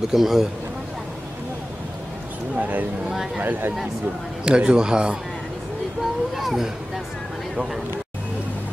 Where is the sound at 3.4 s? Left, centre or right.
Right.